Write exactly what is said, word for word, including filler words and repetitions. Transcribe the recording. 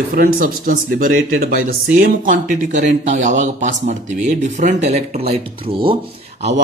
Different substance liberated by the same quantity current ನಾವು ಯಾವಾಗ pass ಮಾಡ್ತೀವಿ different electrolyte through. ಅವಾಗ.